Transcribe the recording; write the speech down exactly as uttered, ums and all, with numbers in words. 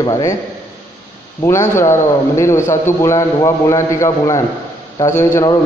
ပါတယ်။ Bulan ဆိုတာတော့မလေးလို satu bulan, dua bulan, tiga bulan ဒါဆိုရင်ကျွန်တော်တို့။